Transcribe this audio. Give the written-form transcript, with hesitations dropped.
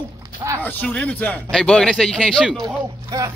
I shoot anytime. Hey, Bug, they said you can't shoot. No hoe.